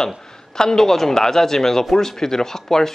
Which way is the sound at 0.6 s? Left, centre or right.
Centre.